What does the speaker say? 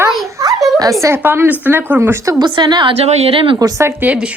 Sehpanın üstüne kurmuştuk. Bu sene acaba yere mi kursak diye düşünüyorum.